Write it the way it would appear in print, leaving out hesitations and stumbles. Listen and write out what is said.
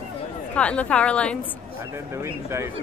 Caught in the power lines. And then the wind died.